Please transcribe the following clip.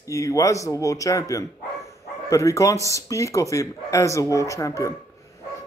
He was a world champion, but we can't speak of him as a world champion.